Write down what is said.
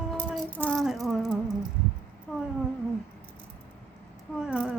ย โอ้ย โอ้ย โอ้ย โอ้ย โอ้ย โอ้ย